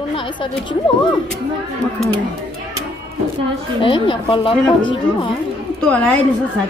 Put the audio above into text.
Nãy sao được chúng mua? Đấy, nhỏ con ló to chúng mua. Tôi lại đi sao?